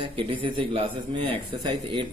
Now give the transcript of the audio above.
केटीसीसी classes में exercise.